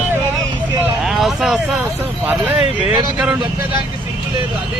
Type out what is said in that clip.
వస్తా వస్తా వస్తా, పర్లే, బేఫికర్ ఉండు. చెప్పేదానికి సిగ్గు లేదు అది.